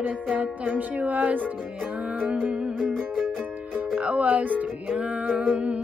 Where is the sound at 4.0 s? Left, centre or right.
Right.